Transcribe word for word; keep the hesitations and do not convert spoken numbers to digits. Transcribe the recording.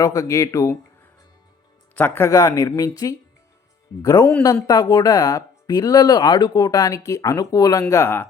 ఒక గేటు చక్కగా నిర్మించి గ్రౌండ్ అంతా కూడా పిల్లలు ఆడుకోవటానికి అనుకూలంగా.